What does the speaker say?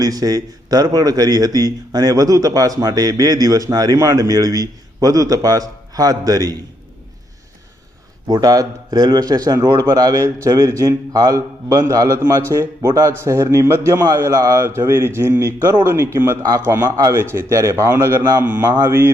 પોલીસે ધરપકડ કરી હતી અને વધુ તપાસ માટે 2 દિવસના રિમાન્ડ મેળવી વધુ તપાસ હાથ ધરી. બોટાદ railway station road પર આવેલ ઝવેરી જીન હાલ બંધ હાલતમાં છે. બોટાદ શહેરની મધ્યમાં આવેલા આ ઝવેરી જીનની કરોડોની કિંમત આંકવામાં આવે છે, ત્યારે ભાવનગરના મહાવીર.